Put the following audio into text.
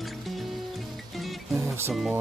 I have some more.